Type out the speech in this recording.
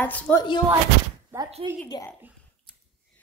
That's what you like. That's what you get.